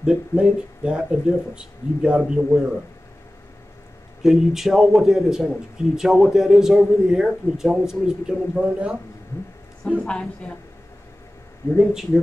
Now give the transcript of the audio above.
That make that a difference. You've got to be aware of it. Can you tell what that is? Hang on. Can you tell what that is over the air? Can you tell when somebody's becoming burned out? Mm-hmm. Sometimes, yeah. You're